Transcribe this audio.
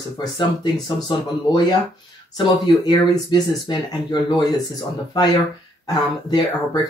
For something, some sort of a lawyer. Some of you Aries businessmen and your lawyers is on the fire. They are